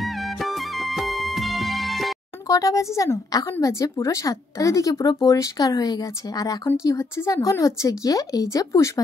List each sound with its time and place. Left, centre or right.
0.0 s music: centre
2.4 s speech: left